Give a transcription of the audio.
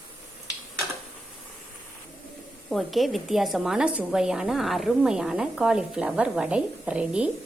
Okay, வித்தியாசமான சுவையான அருமையான காலிஃப்ளவர் வடை ரெடி.